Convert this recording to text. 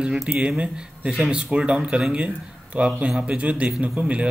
Eligibility ए में जैसे हम स्क्रॉल डाउन करेंगे तो आपको यहाँ पे जो देखने को मिलेगा।